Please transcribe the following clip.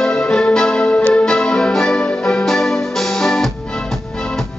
(no speech)